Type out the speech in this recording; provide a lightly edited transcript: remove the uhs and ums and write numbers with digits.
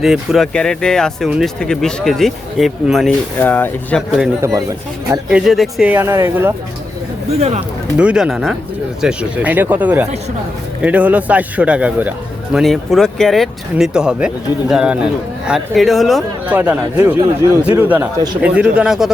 যে পুরো ক্যারেটে আছে 19 থেকে 20 কেজি, এই মানে হিসাব করে নিতে পারবেন। আর এই যে দেখছি এই আনার, এগুলো দুই দানা না? এটা কত করে? এটা হলো 400 টাকা করে, মানে পুরো ক্যারেট নিতে হবে যারা নেন। আর এটা হলো কয় দানা? জিরো জিরো দানা। এই জিরো দানা কত?